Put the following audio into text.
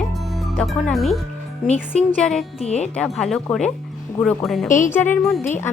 তখন আমি মিক্সিং জারে দিয়ে এটা ভালো করে গুঁড়ো করে নেব। এই জারের মধ্যেই।